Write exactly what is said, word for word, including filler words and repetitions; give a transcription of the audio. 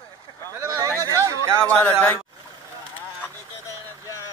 क्या बात है।